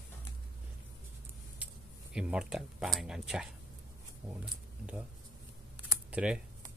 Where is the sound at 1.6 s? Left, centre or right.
Centre.